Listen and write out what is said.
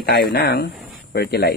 Tayo ng fertilizer.